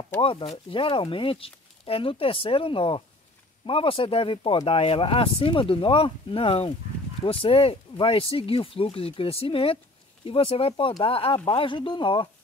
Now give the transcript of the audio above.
Poda geralmente é no terceiro nó. Mas você deve podar ela acima do nó? Não. Você vai seguir o fluxo de crescimento e você vai podar abaixo do nó.